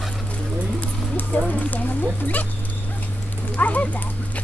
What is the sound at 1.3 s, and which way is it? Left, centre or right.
Speech, left.